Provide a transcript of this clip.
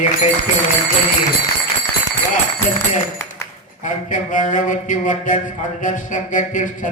एकाचे वंदनीय. तसेच आमच्या बारामती मतदार खासदार संघातील.